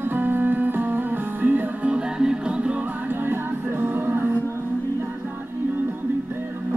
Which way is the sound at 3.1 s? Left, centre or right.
Right.